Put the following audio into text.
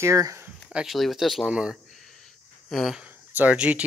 Here, actually with this lawnmower, it's our GT.